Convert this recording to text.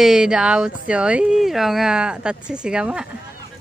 Da out siya. Oy, nga tatsi siga ma.